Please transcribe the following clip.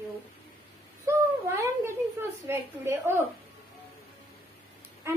So why I'm getting so sweat today? Oh,